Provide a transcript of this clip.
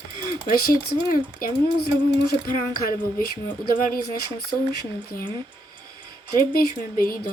Właśnie co ja bym mu zrobił może pranka, albo byśmy udawali z naszym sojusznikiem, żebyśmy byli do